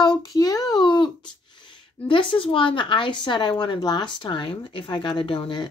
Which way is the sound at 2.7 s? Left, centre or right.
Left.